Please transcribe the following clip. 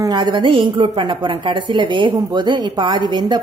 அது வந்து இன்க்ளூட் பண்ண போகிறேன். கடைசியில் வேகும் போது பாதி வெந்த.